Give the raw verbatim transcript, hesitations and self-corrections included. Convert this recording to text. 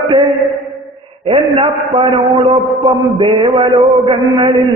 എന്നപ്പനോടൊപ്പം ദേവലോകങ്ങളിൽ.